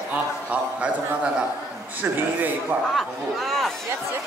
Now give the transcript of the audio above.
啊。好，还是从刚才的视频音乐一块儿同步。啊，别。